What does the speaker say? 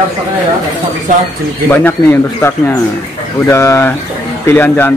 Banyak nih untuk stoknya. Udah pilihan jantan.